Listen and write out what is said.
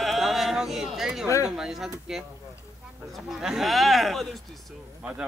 다음에 형이 젤리 완전 많이 사줄게. 받을 수도 있어. 맞아.